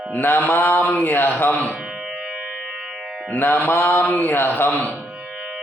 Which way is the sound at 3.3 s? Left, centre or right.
Left.